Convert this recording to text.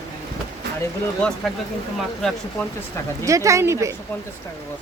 আর এগুলোর গজ থাকবে কিন্তু মাত্র 150 টাকা। যেটাই নিবে। 150 টাকা গজ।